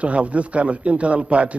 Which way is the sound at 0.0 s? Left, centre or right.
Right.